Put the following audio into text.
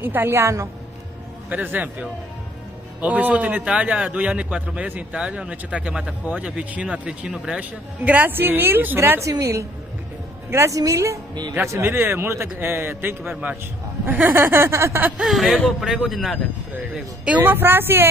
Italiano. Per esempio, ho vissuto in Italia 2 anni e 4 mesi in Italia, una città chiamata Foggia, vicino a Trentino, Brescia. Grazie mille, grazie mille. Grazie mille. Grazie mille, molto, thank you very much. Prego, prego di nada. Prego. E uma frase.